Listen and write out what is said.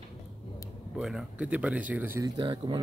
Bueno, ¿qué te parece, Gracielita? ¿Cómo